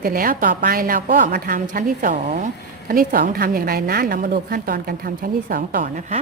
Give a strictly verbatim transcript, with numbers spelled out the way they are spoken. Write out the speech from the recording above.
เสร็จแล้วต่อไปเราก็มาทำชั้นที่สองชั้นที่สองทำอย่างไรนั้นเรามาดูขั้นตอนการทำชั้นที่สองต่อนะคะ